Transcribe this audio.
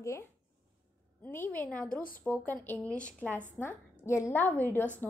ಹಾಗೆ ನೀವೇನಾದರೂ spoken English ಕ್ಲಾಸ್ನ ಎಲ್ಲ ವೀಡಿಯೋಸ್.